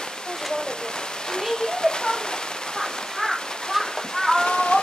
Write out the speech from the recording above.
2 sekunder.